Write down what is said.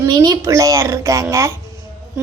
Mini Pillaiyar இருக்காங்க.